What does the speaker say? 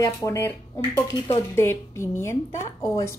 Voy a poner un poquito de pimienta o